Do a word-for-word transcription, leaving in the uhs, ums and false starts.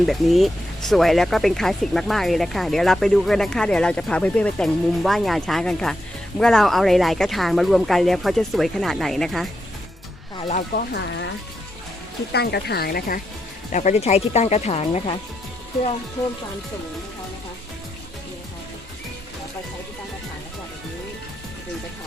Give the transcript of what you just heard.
แบบนี้สวยแล้วก็เป็นคลาสสิกมากๆเลยนะคะ เดี๋ยวเราไปดูกันนะคะ เดี๋ยวเราจะพาเพื่อนๆไปแต่งมุมว่านงาช้างกันค่ะ เมื่อเราเอาหลาย ๆ กระถางมารวมกันแล้วเขาจะสวยขนาดไหนนะคะ ค่ะเราก็หา ที่ตั้งกระถางนะคะ เราก็จะใช้ที่ตั้งกระถางนะคะ เพื่อเพิ่มความสูงให้เขานะคะ นี่นะคะ เราก็ใช้ที่ตั้งกระถางลักษณะแบบนี้เป็นกระถาง